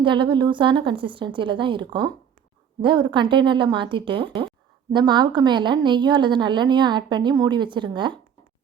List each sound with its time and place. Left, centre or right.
0.0 s a woman's voice: centre